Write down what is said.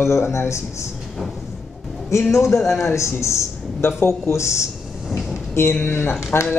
Nodal analysis. In nodal analysis, the focus in analyzing